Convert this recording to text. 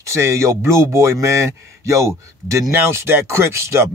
Saying, yo, Blueboy, man, yo, denounce that Crip stuff.